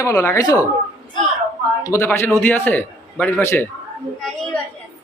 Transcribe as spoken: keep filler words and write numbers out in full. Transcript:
বলো, লাগাইছো? তোমাদের পাশে নদী আছে বাড়ির পাশে? নানির বাসায়।